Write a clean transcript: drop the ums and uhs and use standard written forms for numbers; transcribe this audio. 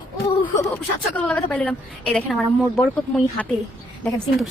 ও সাত সকালবেলা ব্যথা পাইলাম। এই দেখেন আমার আম্মুর বরকতময়ী হাতে দেখেন সিম।